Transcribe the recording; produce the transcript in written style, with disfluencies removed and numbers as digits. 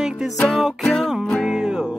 Make this all come real.